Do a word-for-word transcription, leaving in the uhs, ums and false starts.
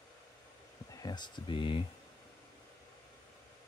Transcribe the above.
It has to be.